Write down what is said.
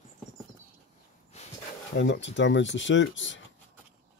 Try not to damage the shoots.